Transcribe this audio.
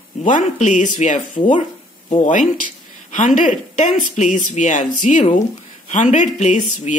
1 place we have 4 point, 100 tens place we have 0, 100 place we